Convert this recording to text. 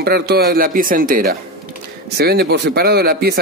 Comprar toda la pieza entera. Se vende por separado la pieza.